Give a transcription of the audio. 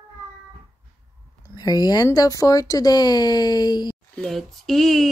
Merienda for today. Let's eat!